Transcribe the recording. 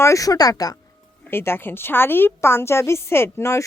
900 টাকা। এই দেখেন শাড়ি পাঞ্জাবি সেট 900।